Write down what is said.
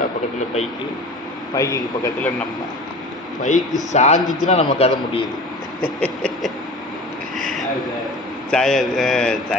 பக்கத்தில் பைக்கு, பைக்குக்கு பக்கத்தில் நம்ம பைக்கு சாஞ்சிச்சுன்னா நம்ம கதை முடியுது. சாயாது.